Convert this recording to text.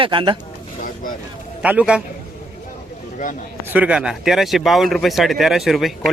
कांदा तालुका सुरगाणा. 1352 रुपये, 1350 रुपये.